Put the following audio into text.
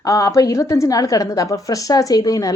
அப்போ 25 நாள் கிடந்தது. அப்போ ஃப்ரெஷ்ஷாக செய்ததுனால.